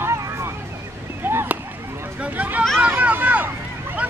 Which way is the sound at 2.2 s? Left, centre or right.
Right.